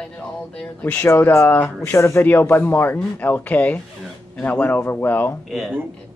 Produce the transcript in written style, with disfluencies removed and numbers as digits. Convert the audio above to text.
We showed a video by Martin LK, and that went over well. Yeah.